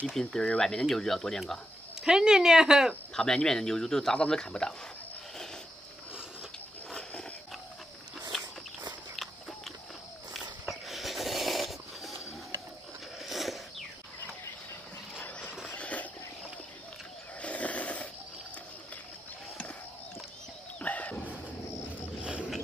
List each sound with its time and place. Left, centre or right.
0.1 s speech: centre
2.0 s speech: centre
3.2 s speech: centre
6.9 s wild animals: centre
8.3 s walk: centre
9.1 s biting: centre
10.7 s a sound: centre
15.7 s a sound: left
17.4 s wild animals: left
20.8 s wild animals: left